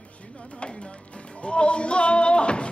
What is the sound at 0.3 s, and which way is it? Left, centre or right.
Music, left.